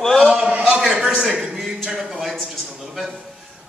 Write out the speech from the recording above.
Okay, first thing, can we turn up the lights just a little bit?